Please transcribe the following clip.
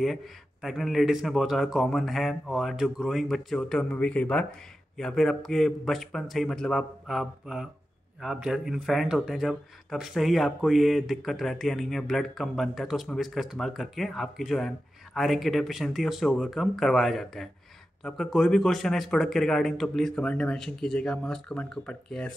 है। Pregnant ladies में बहुत ज़्यादा कॉमन है और जो ग्रोइंग बच्चे होते हैं उनमें भी कई बार, या फिर आपके बचपन से ही, मतलब आप जब इन्फेंट होते हैं जब, तब से ही आपको ये दिक्कत रहती है, एनीमिया, ब्लड कम बनता है, तो उसमें भी इसका इस्तेमाल करके आपकी जो है आयरन की डेफिशिएंसी है उससे ओवरकम करवाया जाता है। तो आपका कोई भी क्वेश्चन है इस प्रोडक्ट के रिगार्डिंग तो प्लीज़ कमेंट में मेंशन कीजिएगा, मैं उस कमेंट को पढ़ के।